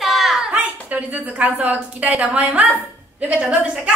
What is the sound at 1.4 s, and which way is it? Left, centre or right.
A woman's voice, right.